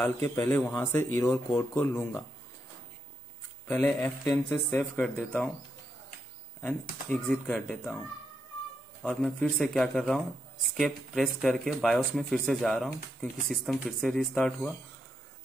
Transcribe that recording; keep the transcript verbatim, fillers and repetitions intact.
डाल के पहले वहां से एरर कोड को लूंगा। पहले एफ टेन से सेव कर देता हूँ एंड एग्जिट कर देता हूँ। और मैं फिर से क्या कर रहा हूँ, स्केप प्रेस करके बायोस में फिर से जा रहा हूँ क्योंकि सिस्टम फिर से रिस्टार्ट हुआ।